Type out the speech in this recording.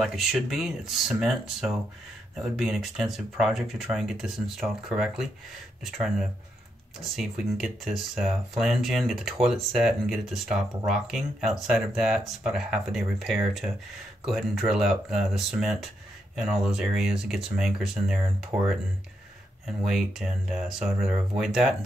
Like it should be. It's cement, so that would be an extensive project to try and get this installed correctly. Just trying to see if we can get this flange in, get the toilet set, and get it to stop rocking. Outside of that, it's about a half a day repair to go ahead and drill out the cement in all those areas and get some anchors in there and pour it and wait. And so I'd rather avoid that.